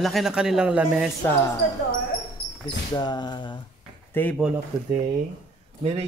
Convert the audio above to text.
Laki ng kanilang lamesa. This is the table of the day. May